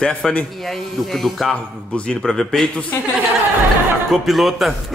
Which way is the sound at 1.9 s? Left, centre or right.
Centre.